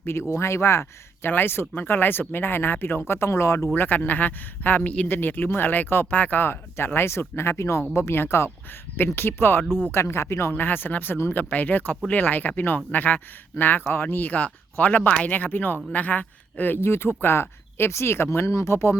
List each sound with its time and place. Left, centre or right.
0.0 s speech: left
1.3 s speech: left
3.1 s speech: left
3.8 s speech: left
9.6 s speech: centre
9.9 s speech: left
10.5 s speech: left